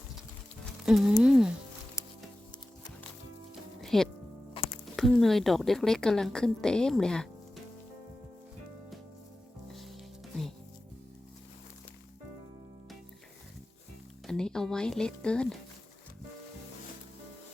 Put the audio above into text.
เห็ด ผึ้งเนยดอกเล็กๆกำลังขึ้นเต็มเลยค่ะ นี่ อันนี้เอาไว้เล็กเกิน